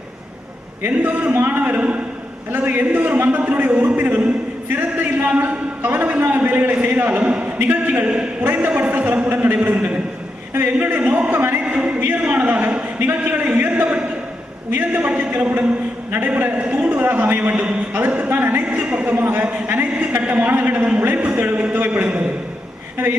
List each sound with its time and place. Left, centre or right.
0.8 s a man's voice: right
8.0 s a man's voice: centre
10.5 s a sound: right
11.6 s a sound: centre
16.3 s a man's voice: right
16.9 s a man's voice: right
17.5 s a man's voice: centre
18.3 s a man's voice: right